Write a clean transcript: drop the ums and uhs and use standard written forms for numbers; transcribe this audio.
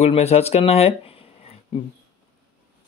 Google में search करना है।